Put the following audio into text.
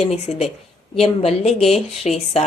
ಎನಿಸಿದೆ ಎಂಬಲ್ಲಿಗೆ ಶ್ರೀ.